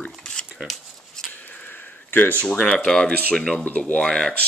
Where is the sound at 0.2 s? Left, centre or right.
Centre.